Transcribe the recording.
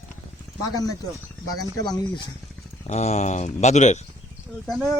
বাগান নাই তো, বাগানটা ভাঙি গেছে। বাদুরের ওইখানে।